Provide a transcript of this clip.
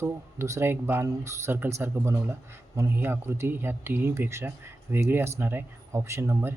तो दुसरा एक बाण सर्कलसारखं बनवला, म्हणून ही आकृती ह्या तिन्हीपेक्षा वेगळी असणार आहे. Option number.